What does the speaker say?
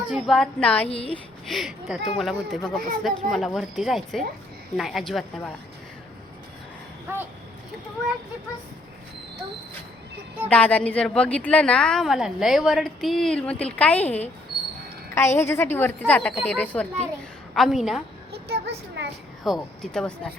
अजिबात नाही. तर तो मला म्हणतोय मगापासून की मला वरती जायचंय. नाही, अजिबात नाही बाळा. दादांनी जर बघितलं ना, मला लय वरडतील, म्हणतील काय हे, काय ह्याच्यासाठी वरती जाता का टेरेसवरती? आम्ही ना इथं बसणार. हो, तिथं बसणार.